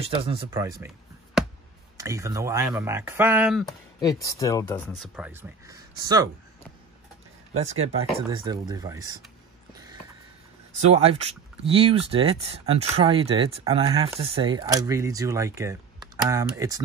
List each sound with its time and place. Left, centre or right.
0.0 s speech: centre
4.0 s speech: centre
8.3 s speech: centre
10.7 s speech: right